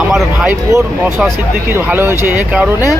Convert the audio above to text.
আমার ভাইপোর নওশাদ সিদ্দিকীর ভালো হয়েছে এ কারণে।